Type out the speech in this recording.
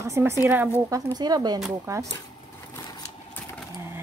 Kasi masira bukas. Masira ba yan bukas? Ayan.